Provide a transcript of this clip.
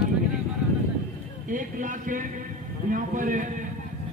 1 लाख यहाँ पर।